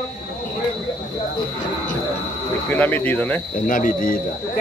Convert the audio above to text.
Tem que ir na medida, né? É na medida.